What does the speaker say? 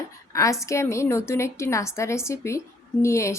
আজকে আমি নতুন একটি নাস্তা রেসিপি নিয়ে।